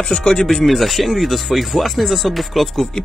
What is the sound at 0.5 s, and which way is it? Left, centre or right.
Speech, centre.